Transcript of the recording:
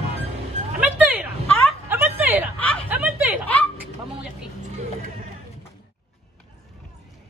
Es mentira. ¿Ah? Es mentira. ¿Ah? Es mentira. ¿Ah? Vámonos de aquí.